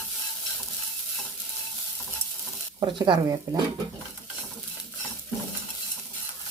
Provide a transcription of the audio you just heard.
കുറച്ച് കറിവേപ്പില.